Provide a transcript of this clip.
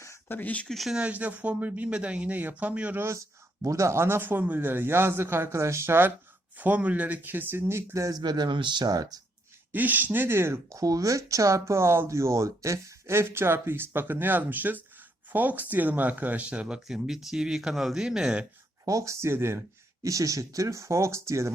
Tabii iş güç enerjide formül bilmeden yine yapamıyoruz. Burada ana formülleri yazdık arkadaşlar. Formülleri kesinlikle ezberlememiz şart. İş nedir? Kuvvet çarpı al yol. F çarpı X. Bakın ne yazmışız? Fox diyelim arkadaşlar. Bakın bir TV kanalı değil mi? Fox diyelim. İş eşittir Fox diyelim.